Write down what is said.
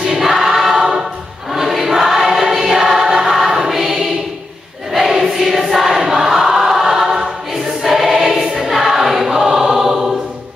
Now I'm looking right at the other half of me. The vacancy that's set in my heart is a space that now you hold.